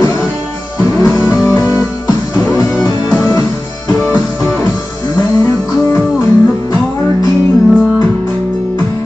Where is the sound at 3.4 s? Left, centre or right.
Left.